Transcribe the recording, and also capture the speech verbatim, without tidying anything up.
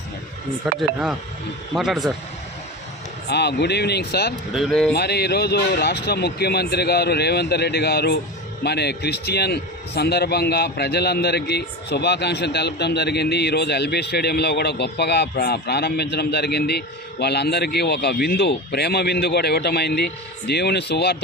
Cut చేయి. ఆ, మాట్లాడు sir. Good evening sir. Good evening. మరి ఈరోజు రాష్ట్ర ముఖ్యమంత్రి గారు రేవంత్ రెడ్డి గారు మరి క్రిస్టియన్ సందర్భంగా ప్రజలందరికీ శుభాకాంక్షలు తెలపడం జరిగింది. ఈరోజు ఎల్బీ స్టేడియంలో కూడా గొప్పగా ప్రా- ప్రారంభించడం జరిగింది. వాళ్ళందరికీ ఒక విందు, ప్రేమ విందు కూడా ఇవ్వటమైంది. దేవుని సువార్త.